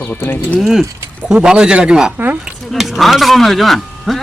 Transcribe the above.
খুব ভালো হয়েছে কাকিমা। ঝালটা কম হয়েছে মা।